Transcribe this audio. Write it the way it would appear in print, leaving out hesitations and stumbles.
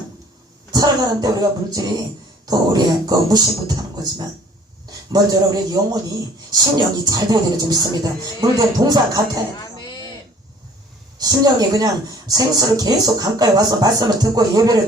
살아가는데 우리가 물질이 또 우리의 그 무시 못하는 거지만 먼저는 우리의 영혼이 심령이 잘 돼야 되는 줄 믿습니다. 물된 동산 같아야 돼요. 심령이 그냥 생수를 계속 가까이 와서 말씀을 듣고 예배를.